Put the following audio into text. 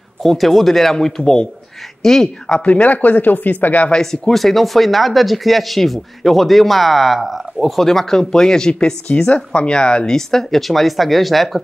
O conteúdo ele era muito bom. E a primeira coisa que eu fiz para gravar esse curso aí não foi nada de criativo. Eu rodei uma campanha de pesquisa com a minha lista. Eu tinha uma lista grande na época.